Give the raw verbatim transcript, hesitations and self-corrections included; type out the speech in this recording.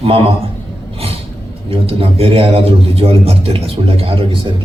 ಮಾಮ. ಇವತ್ತು ನಾವು ಬೇರೆ ಯಾರಾದರೂ ನಿಜವಾಗ್ಲೂ ಬರ್ತಿರಲಿಲ್ಲ, ಸುಳ್ಳಕ್ಕೆ ಆರೋಗ್ಯ ಸರಿ.